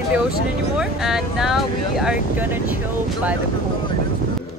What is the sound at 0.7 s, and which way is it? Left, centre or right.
Speech, centre.